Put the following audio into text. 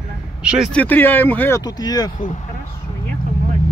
6,3 АМГ тут ехал. Хорошо, ехал, молодец.